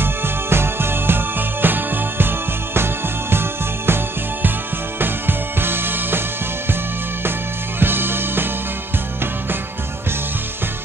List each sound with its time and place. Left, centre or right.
0.0 s music: right
7.8 s music: right